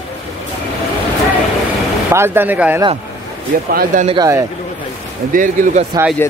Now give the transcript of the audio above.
5 दाने का है ना, ये 5 दाने का है, 1.5 किलो का साइज है।